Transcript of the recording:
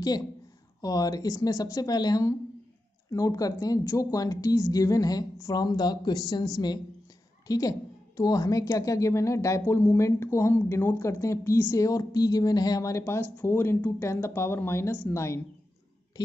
ठीक है, और इसमें सबसे पहले हम नोट करते हैं जो क्वांटिटीज़ गिवन है from the questions में। ठीक है, तो हमें क्या क्या गिवन है। डायपोल मोमेंट को हम डिनोट करते हैं P से, और P given है हमारे पास 4 × 10⁻⁹। ठीक।